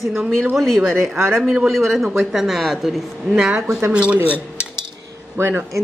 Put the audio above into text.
Sino 1000 bolívares. Ahora 1000 bolívares no cuesta nada, Turis. Nada cuesta 1000 bolívares. Bueno,